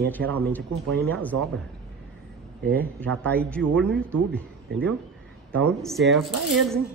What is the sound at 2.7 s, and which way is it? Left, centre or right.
Speech, centre.